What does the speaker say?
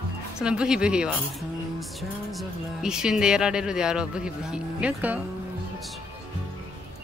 そのブヒブヒは一瞬でやられるであろうブヒブヒ。りょうくん。